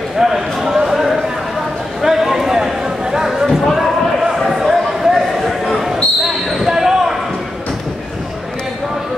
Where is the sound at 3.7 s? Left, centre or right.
Centre.